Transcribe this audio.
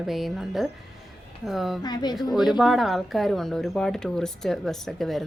പെയ്യുന്നുണ്ട്. ഒരുപാട് ആൾക്കാരുമുണ്ട്, ഒരുപാട് ടൂറിസ്റ്റ് ബസ്സൊക്കെ വരുന്നുണ്ട്.